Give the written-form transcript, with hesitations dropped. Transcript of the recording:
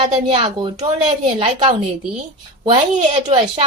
သမျှကို တွန်းလှည်းဖြင့် လိုက်ကောက်နေသည်။ ဝမ်းရေးအတွက် ရှာ